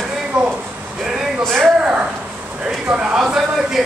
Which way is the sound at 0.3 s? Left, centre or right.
Centre.